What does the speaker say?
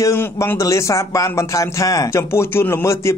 យើងបឹងទន្លេសាបបានបន្ថែមថា ចំពោះជនល្មើសទៀប